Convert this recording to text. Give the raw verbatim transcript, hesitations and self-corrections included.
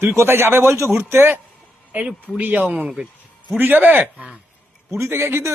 তুমি কোথায় যাবে বলছো ঘুরতে? একটু পুরী যাবো মনে করছি। পুরী যাবে? হ্যাঁ। পুরী থেকে কিন্তু।